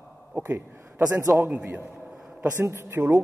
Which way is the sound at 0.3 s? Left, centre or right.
Right.